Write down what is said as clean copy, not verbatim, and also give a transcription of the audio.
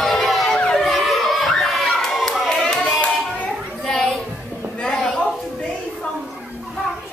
We hebben ook de B van.